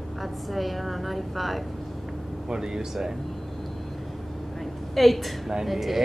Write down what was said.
I'd say, I don't know, 95. What do you say? 8. 98.